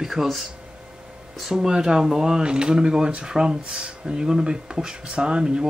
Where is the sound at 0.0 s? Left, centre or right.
Centre.